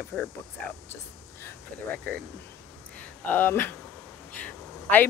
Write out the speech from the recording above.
Of her books out, just for the record. I